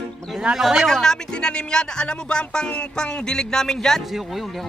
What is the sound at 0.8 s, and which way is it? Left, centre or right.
Speech, centre.